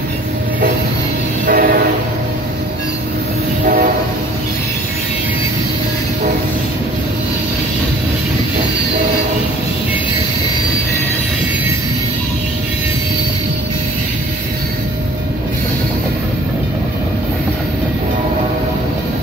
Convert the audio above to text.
(no speech)